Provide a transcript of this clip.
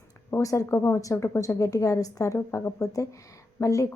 ఒకసారి కోపం వచ్చినప్పుడు కొంచెం గట్టిగా అరుస్తారు. కాకపోతే మళ్ళీ.